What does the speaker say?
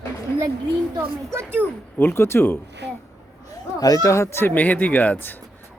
Green tomato. উলকচু। হ্যাঁ। আর এটা হচ্ছে মেহেদি গাছ।